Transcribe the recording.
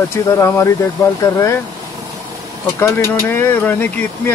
अच्छी तरह हमारी देखभाल कर रहे हैं। और कल इन्होंने रहने की इतनी।